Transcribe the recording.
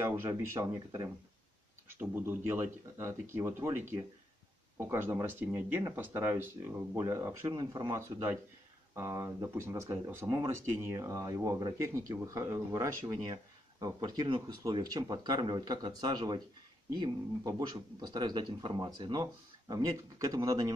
Я уже обещал некоторым, что буду делать такие вот ролики о каждом растении отдельно. Постараюсь более обширную информацию дать, допустим, рассказать о самом растении, о его агротехнике, выращивании в квартирных условиях, чем подкармливать, как отсаживать. И побольше постараюсь дать информации. Но мне к этому надо немного.